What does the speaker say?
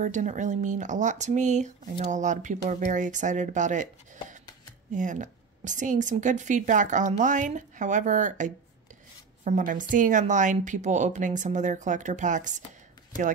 Didn't really mean a lot to me. I know a lot of people are very excited about it, and I'm seeing some good feedback online. However, from what I'm seeing online, people opening some of their collector packs, I feel like